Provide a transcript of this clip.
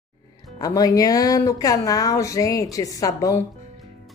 Amanhã no canal, gente, esse sabão.